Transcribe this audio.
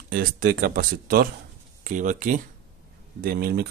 Este capacitor que iba aquí de 1000